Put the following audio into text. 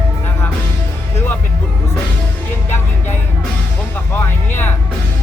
นะครับ ถือว่าเป็นบุญกุศลยิ่งยังยิ่งใหญ่ผมก็ขอให้เมีย